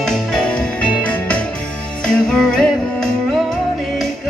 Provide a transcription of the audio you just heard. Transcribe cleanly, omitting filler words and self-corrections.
Till forever on it.